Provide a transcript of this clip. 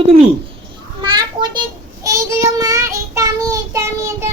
তুমি? মা করে এইগুলো, মা, এটা আমি, এটা আমি, এটা।